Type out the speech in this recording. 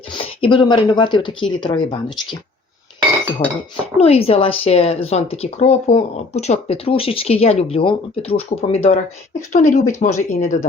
І буду маринувати отакі літрові баночки сьогодні. Ну і взяла ще зонтики кропу, пучок петрушечки. Я люблю петрушку в помідорах. Як хто не любить, може і не додавати.